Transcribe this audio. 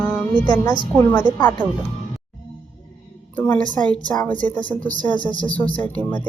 मी त्यांना स्कूलमध्ये पाठवलं. तुम्हाला साईडचा आवाज येत असेल तो सहजाच्या सोसायटीमध्ये.